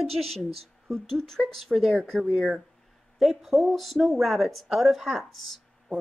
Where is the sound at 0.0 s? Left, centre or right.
Centre.